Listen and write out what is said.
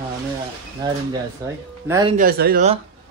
नारायण ल्याएछ है, नारायण ल्याएछ है दादा।